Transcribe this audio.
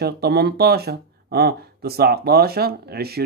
18، 19، 20.